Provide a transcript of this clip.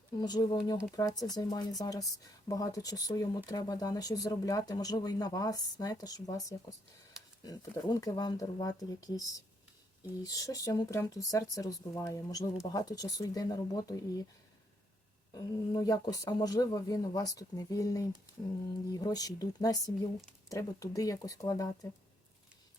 Можливо, у нього праця займає зараз багато часу, йому треба, да, на щось заробляти, можливо, і на вас, знаєте, щоб вас якось подарунки вам дарувати якісь. І щось йому прям тут серце розбиває. Можливо, багато часу йде на роботу і, ну, якось, а можливо, він у вас тут не вільний, і гроші йдуть на сім'ю, треба туди якось вкладати.